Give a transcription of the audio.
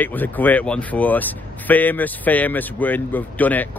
It was a great one for us. Famous, famous win. We've done it.